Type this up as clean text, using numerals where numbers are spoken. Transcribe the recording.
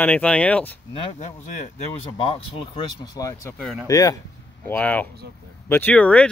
Anything else? No, that was it. There was a box full of Christmas lights up there, and that was it. That's all that was up there. But you originally